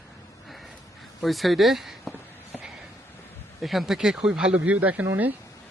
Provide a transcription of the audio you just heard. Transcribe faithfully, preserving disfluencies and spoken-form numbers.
ওই সাইডে। এখান থেকে খুবই ভালো ভিউ দেখেন উনি।